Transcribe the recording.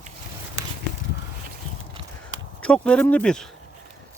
Çok verimli bir